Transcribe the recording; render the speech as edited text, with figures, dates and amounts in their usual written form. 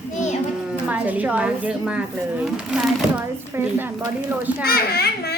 นี่เอาไว้ My จะรีบมาเยอะมากเลย My Choice Face and Body Lotion. อาหารมา